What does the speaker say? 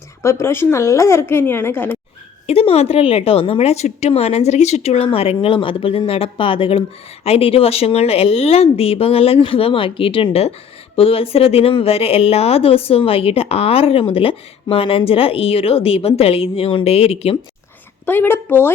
അപ്പോൾ ഇപ്രാവശ്യം നല്ല തിരക്ക് തന്നെയാണ്. കാരണം ഇത് മാത്രമല്ല കേട്ടോ, നമ്മുടെ ചുറ്റും മാനാഞ്ചിറയ്ക്ക് ചുറ്റുമുള്ള മരങ്ങളും അതുപോലെ തന്നെ നടപ്പാതകളും അതിന്റെ ഇരുവശങ്ങളിലും എല്ലാം ദീപലങ്കൃതമാക്കിയിട്ടുണ്ട്. പുതുവത്സര ദിനം വരെ എല്ലാ ദിവസവും വൈകിട്ട് 6:30 മുതൽ മാനാഞ്ചിറ ഈ ഒരു ദീപം തെളിഞ്ഞുകൊണ്ടേയിരിക്കും. അപ്പോൾ ഇവിടെ പോയ